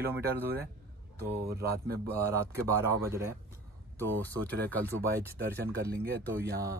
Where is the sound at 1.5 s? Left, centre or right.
Right.